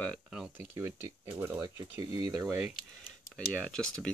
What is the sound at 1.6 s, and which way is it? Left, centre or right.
Speech, right.